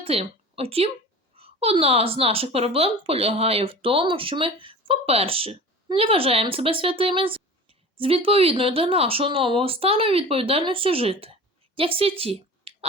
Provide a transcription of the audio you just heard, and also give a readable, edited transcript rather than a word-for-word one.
Утім, одна з наших проблем полягає в тому, що ми, по-перше, не вважаємо себе святими з відповідною до нашого нового стану відповідальністю жити, як святі.